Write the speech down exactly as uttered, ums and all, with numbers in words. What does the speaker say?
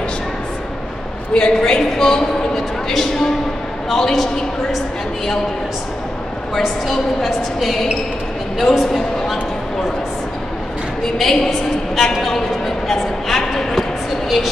We are grateful for the traditional knowledge keepers and the elders who are still with us today and those who have gone before us. We make this acknowledgement as an act of reconciliation.